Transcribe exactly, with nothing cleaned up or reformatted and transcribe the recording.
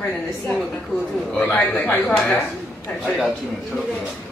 And the scene would be cool too. Like, how, like how you have that type shit. I got you in trouble.